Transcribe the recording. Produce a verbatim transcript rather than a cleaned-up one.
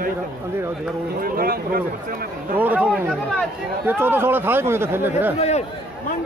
अंधेरा हो जाएगा, roll roll roll का थोड़ा ये चौदह सोलह था ही कोई तो खेले फिर।